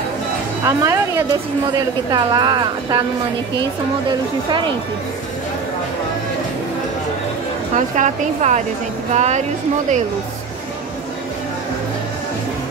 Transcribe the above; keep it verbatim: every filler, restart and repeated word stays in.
A maioria desses modelos que tá lá, tá no manequim, são modelos diferentes. Acho que ela tem vários, gente, vários modelos.